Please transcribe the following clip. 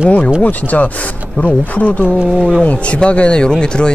요거 진짜 요런 오프로드용 쥐박에는 요런 게 들어.